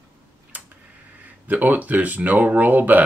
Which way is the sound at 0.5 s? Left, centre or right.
Right.